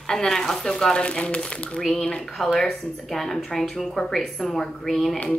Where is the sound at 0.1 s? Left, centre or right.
Centre.